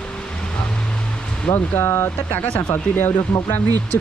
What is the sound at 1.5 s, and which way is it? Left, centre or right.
Speech, left.